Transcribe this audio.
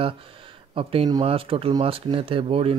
Obtain marks, total marks कितने थे, board.